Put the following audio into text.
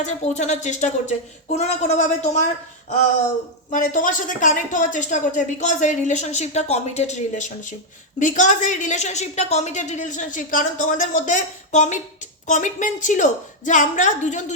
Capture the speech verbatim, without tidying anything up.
কাছে পৌঁছানোর চেষ্টা করছে, কোনো না কোনোভাবে তোমার আহ, মানে তোমার সাথে কানেক্ট হওয়ার চেষ্টা করছে, because এই রিলেশনশিপটা committed relationship, because এই রিলেশনশিপটা কমিটেড রিলেশনশিপ, কারণ তোমাদের মধ্যে কমিট কমিটমেন্ট ছিল যে আমরা দুজন।